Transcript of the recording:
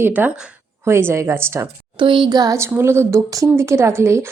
এটা হয়ে যায় গাছটা। তো এই গাছ মূলত দক্ষিণ দিকে রাখলেই।